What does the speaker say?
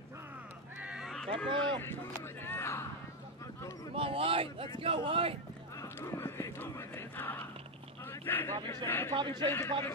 Top ball. Come on, White. Let's go, White. Popping chain, popping chain, popping.